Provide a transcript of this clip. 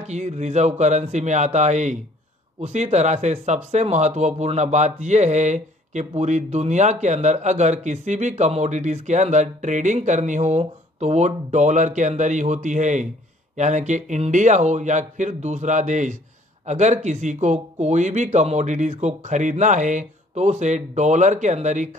की reserve currency में आता है। उसी तरह से सबसे महत्वपूर्ण बात यह है कि पूरी दुनिया के अंदर अगर किसी भी कमोडिटीज़ के अंदर ट्रेडिंग करनी हो तो वो डॉलर के अंदर ही होती है। यानी कि इंडिया हो या फिर दूसरा देश, अगर किसी को कोई भी कमोडिटीज़ को खरीदना है तो उसे डॉलर के अंदर ही।